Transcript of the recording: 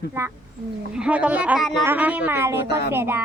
รัก ให้กำ วันนี้อาจารย์น็อตไม่ได้มาเลยก็เสียดาย